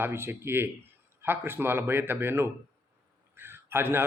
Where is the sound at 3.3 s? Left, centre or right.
Right.